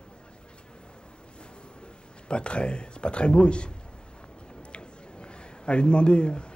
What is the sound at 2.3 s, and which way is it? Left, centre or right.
A man's voice, left.